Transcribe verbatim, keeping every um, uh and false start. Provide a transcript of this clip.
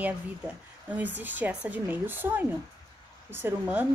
Vida, não existe essa de meio sonho. O ser humano